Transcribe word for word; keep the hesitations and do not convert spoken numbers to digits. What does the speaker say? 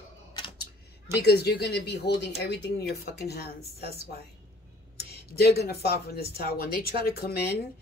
Because you're gonna be holding everything in your fucking hands. That's why. They're gonna fall from this tower. When they try to come in,